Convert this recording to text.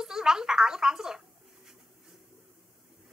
Ready for all you plan to do.